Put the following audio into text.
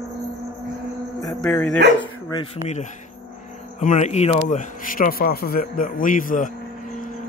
That berry there is ready for me to, I'm going to eat all the stuff off of it, but leave the